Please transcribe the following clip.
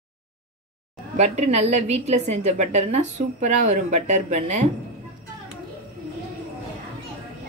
Butter நல்லா வீட்டில் செஞ்ச பட்டர்னால் சூப்பராக வரும் பட்டர் பன்னு.